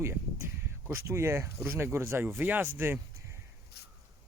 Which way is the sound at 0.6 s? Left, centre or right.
Right.